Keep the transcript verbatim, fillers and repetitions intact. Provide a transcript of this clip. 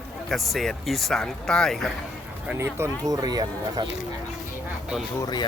เกษตรอีสานใต้ครับ อันนี้ต้นทุเรียนนะครับ ต้นทุเรียน